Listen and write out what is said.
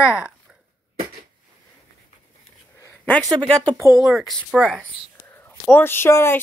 Crap. Next up, we got the Polar Express. Or should I